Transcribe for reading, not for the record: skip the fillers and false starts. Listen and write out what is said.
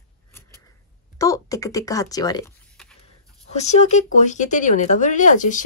と、テクテク8割れ。星は結構引けてるよね。ダブルレア10種。